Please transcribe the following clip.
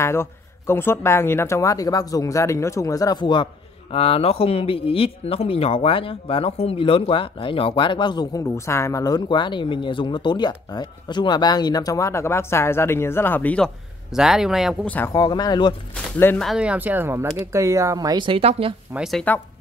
Thôi. Công suất 3500W thì các bác dùng gia đình nói chung là rất là phù hợp. Nó không bị ít, nó không bị nhỏ quá nhá, và nó không bị lớn quá. Đấy, nhỏ quá thì các bác dùng không đủ xài, mà lớn quá thì mình dùng nó tốn điện. Đấy, nói chung là 3500W là các bác xài gia đình rất là hợp lý rồi. Giá thì hôm nay em cũng xả kho cái mã này luôn. Lên mã cho em sẽ là sản phẩm là cái cây máy sấy tóc nhá, máy sấy tóc.